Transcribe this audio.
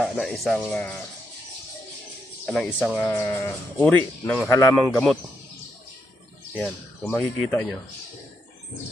Ng isang uri ng halamang gamot. Yan, kung makikita nyo.